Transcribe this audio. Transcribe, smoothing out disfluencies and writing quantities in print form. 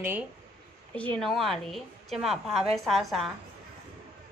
လေအရင်တော့ကလေကျမဘာပဲစားစား။